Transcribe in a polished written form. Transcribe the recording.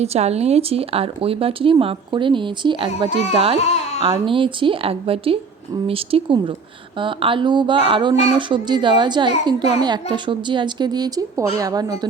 চাল নিয়েছি আর ওই বাটিরই মাপ করে নিয়েছি এক বাটি ডাল আর নিয়েছি এক বাটি মিষ্টি কুমড়ো। আলু বা আরও অন্যান্য সবজি দেওয়া যায়, কিন্তু আমি একটা সবজি আজকে দিয়েছি, পরে আবার নতুন।